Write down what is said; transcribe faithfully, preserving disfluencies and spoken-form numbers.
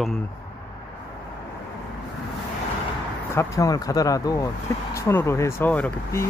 좀 가평을 가더라도 퇴촌으로 해서 이렇게 삐.